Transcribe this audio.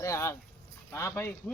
અરે હા હા ભાઈ.